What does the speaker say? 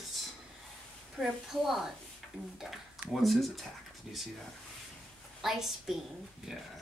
Purplund. What's his attack? Did you see that? Ice beam. Yeah.